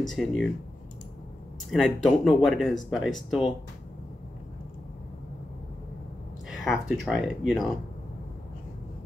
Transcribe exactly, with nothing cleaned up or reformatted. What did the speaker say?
Continued. And I don't know what it is, but I still have to try it, you know?